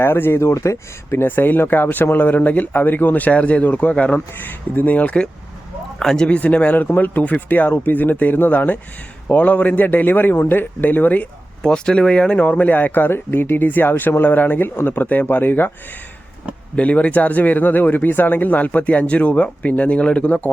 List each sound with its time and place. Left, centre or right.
0.0 s speech: left
11.6 s speech: centre; by 15.7 s left
16.7 s speech: centre